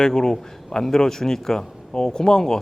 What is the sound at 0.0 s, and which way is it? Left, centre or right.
Speech, centre.